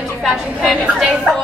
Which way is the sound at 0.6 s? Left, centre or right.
Centre.